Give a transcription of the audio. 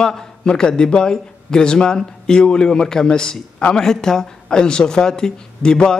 Markaa Depay, Griezmann iyo weliba markaa Messi, ama xitaa Ansu Fati, Depay.